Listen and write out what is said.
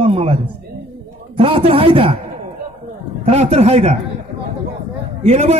Молодец. Traktor hayda. Traktor hayda. Eliboy.